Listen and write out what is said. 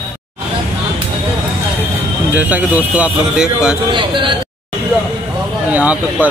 जैसा कि दोस्तों आप लोग देख पाए, यहाँ पे।